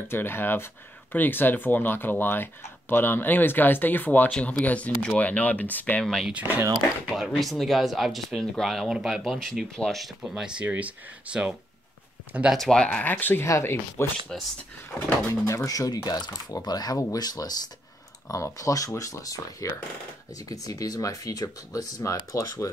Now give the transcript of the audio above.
To have. Pretty excited for, I'm not gonna lie. But anyways, guys, thank you for watching. Hope you guys did enjoy. I know I've been spamming my YouTube channel, but recently, guys, I've just been in the grind. I want to buy a bunch of new plush to put in my series. So, and that's why I actually have a wish list. I probably never showed you guys before, but I have a wish list, a plush wish list right here. As you can see, these are my future. This is my plush wish.